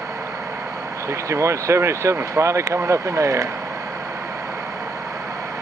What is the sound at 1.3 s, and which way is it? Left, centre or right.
Speech, right.